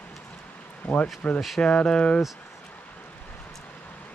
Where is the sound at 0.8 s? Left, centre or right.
Left.